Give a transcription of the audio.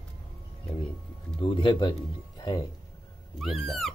अभी दूधे पर है, जिंदा है।